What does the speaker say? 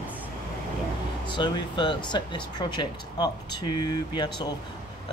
Yeah. So we've set this project up to be able to sort of